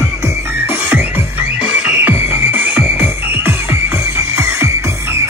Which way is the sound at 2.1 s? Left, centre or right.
Right.